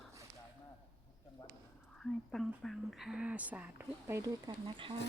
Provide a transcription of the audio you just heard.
ให้ปังๆค่ะ สาธุไปด้วยกันนะคะ